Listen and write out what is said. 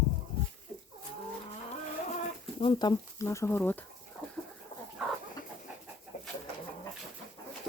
Вон там наш город.